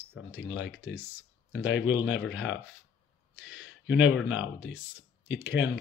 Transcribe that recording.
Something like this. And I will never have. You never know this. It can